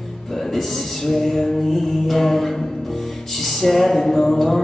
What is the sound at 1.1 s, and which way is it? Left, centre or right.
Music, centre.